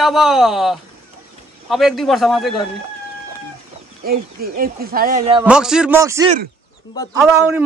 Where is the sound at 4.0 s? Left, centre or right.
Right.